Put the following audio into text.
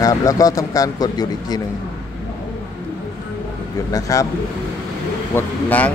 ครับแล้วก็ทำการกดหยุดอีกทีหนึ่ง กดหยุดนะครับ กดล้าง